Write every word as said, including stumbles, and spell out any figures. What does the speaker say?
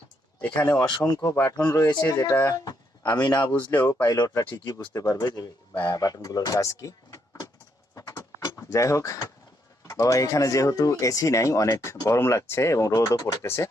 এখানে অসংখ্য বাটন রয়েছে, যেটা আমি না বুঝলেও পাইলটরা ঠিকই বুঝতে পারবে যে বাটনগুলোর কাজ কি। যাই হোক বাবা, এখানে যেহেতু এসি নাই, অনেক গরম লাগছে এবং রোদও পড়তেছে।